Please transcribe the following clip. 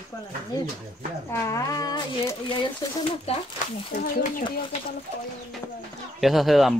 Ah, y ahí el César no está. Esas se dan.